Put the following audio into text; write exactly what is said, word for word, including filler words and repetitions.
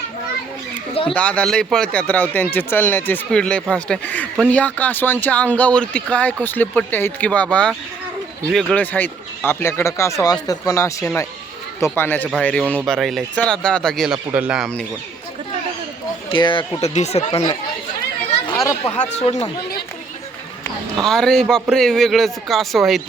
दादा लय पळत्यात राव, त्यांचे चलण्याची स्पीड लय फास्ट आहे. पण या कासवांच्या अंगावरती काय कसले पट्टे आहेत की बाबा, वेगळंच आहेत. आपल्याकडं कासव असतात पण असे नाही. तो पाण्याच्या बाहेर येऊन उभा राहिलाय. चला, दादा गेला पुढं लांब निघून, ते कुठं दिसत पण नाही. अरे हात सोड ना. अरे बापरे, वेगळंच कासव आहेत.